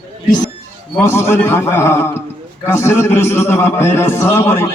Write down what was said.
মসজিদ ভাঙ্গা হাট কাছের দূরের শ্রোতা বাপ ভাইরা, আসসালামু আলাইকুম।